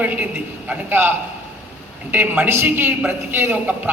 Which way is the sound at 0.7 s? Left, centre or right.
Right.